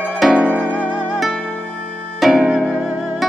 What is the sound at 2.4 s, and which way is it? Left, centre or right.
Music, centre.